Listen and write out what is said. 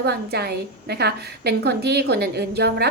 วางใจนะคะ เป็นคนที่คนอื่นๆยอมรับ